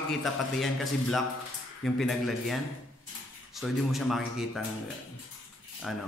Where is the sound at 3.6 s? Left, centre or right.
Centre.